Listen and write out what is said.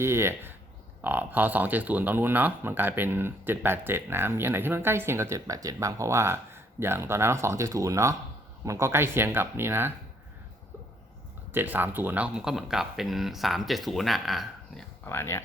ที่ พอ 270 ตรงนู้นเนาะมันกลายเป็น 787 นะ มีอันไหนที่มันใกล้เคียงกับ 787 บ้างเพราะว่าอย่างตอนนั้น 270 เนาะมันก็ใกล้เคียงกับนี่นะ 730 เนาะมันก็เหมือนกับเป็น 370 อ่ะเนี่ยประมาณเนี้ย